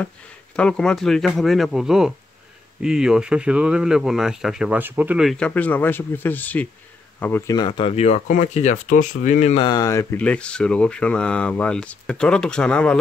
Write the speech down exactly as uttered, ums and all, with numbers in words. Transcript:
Και το άλλο κομμάτι λογικά θα μπαίνει από εδώ. Ή όχι, όχι, εδώ δεν βλέπω να έχει κάποια βάση. Οπότε λογικά παίζει να βάζεις όποιο θες εσύ από εκείνα τα δύο. Ακόμα και γι' αυτό σου δίνει να επιλέξεις, ξέρω εγώ, ποιο να βάλεις. Ε, τώρα το ξανάβαλα.